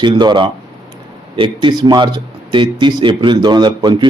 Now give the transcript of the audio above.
द्वारा 31 मार्च ते 30 एप्रिल 2025.